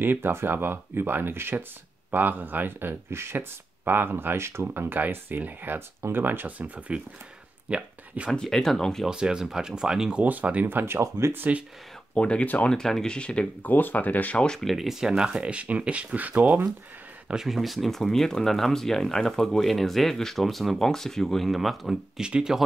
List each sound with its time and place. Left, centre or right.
0.0 s speech: right
2.0 s speech: right
6.9 s speech: right
8.3 s speech: centre
9.1 s speech: centre
10.2 s speech: right
11.0 s speech: right
12.2 s speech: left
12.6 s speech: centre
13.6 s speech: left
14.3 s speech: centre
14.6 s speech: centre; by 16.5 s right
17.3 s speech: centre
22.2 s speech: centre